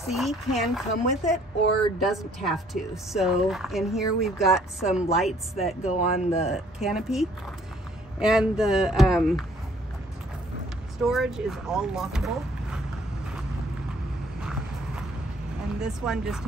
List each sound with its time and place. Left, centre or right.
0.1 s a woman's voice: centre
5.9 s speech: centre
6.8 s a woman's voice: centre
11.0 s a woman's voice: centre
15.8 s a woman's voice: centre